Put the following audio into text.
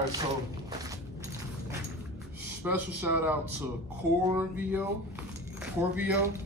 So special shout out to Korvio.